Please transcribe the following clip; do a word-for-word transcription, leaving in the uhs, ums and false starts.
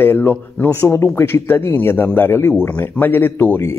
Non sono dunque i cittadini ad andare alle urne, ma gli elettori.